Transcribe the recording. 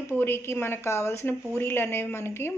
పూరీకి మనకు కావాల్సిన పూరీలు అనేవి మనకి.